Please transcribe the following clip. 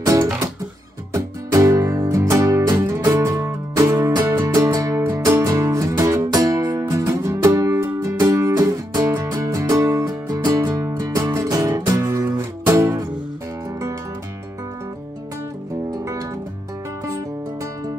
(no speech)